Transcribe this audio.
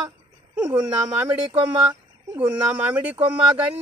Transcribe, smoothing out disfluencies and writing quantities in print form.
గున్న మామిడి కొమ్మ, గున్న మామిడి కొమ్మ.